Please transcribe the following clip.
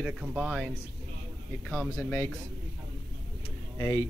It combines, it comes and makes a